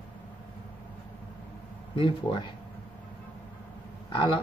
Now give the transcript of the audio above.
2 في 1 على.